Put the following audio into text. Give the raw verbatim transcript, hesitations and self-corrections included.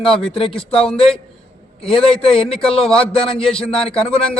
వ్యతిరేకిస్తూ ఉంది. ఏదైతే ఎన్నికల్లో వాగ్దానం చేసిన దానికి అనుగుణంగా.